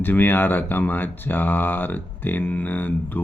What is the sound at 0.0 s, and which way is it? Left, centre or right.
Speech, left.